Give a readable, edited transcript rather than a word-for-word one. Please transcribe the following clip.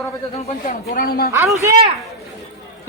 95 94માં. સારું છે.